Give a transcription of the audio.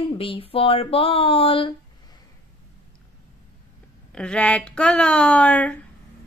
B for ball. Red color.